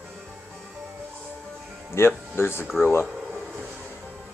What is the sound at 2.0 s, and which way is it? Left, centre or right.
Speech, left.